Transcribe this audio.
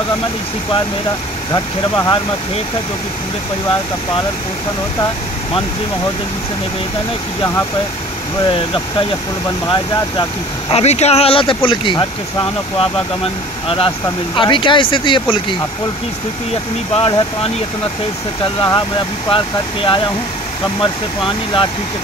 आवागमन इसी पार मेरा घटखेरवा हार में खेत है, जो कि पूरे परिवार का पालन पोषण होता है। मंत्री महोदय जी से निवेदन है कि यहाँ पर रफ्ता या पुल बनवाया जाए ताकि अभी क्या हालत है पुल की? हर किसानों को आवागमन रास्ता मिल जाए। अभी क्या स्थिति है पुल की? अब पुल की स्थिति इतनी बाढ़ है, पानी इतना तेज से चल रहा है, मैं अभी पार करके आया हूँ, कमर से पानी लाठी के।